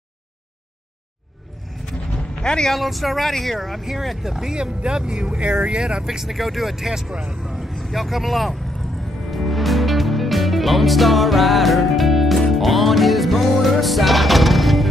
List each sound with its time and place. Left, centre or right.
2.4 s speech: left
2.7 s speech: centre; by 6.0 s right
6.0 s speech: centre
7.4 s vehicle: centre
7.7 s speech: centre
9.3 s music: centre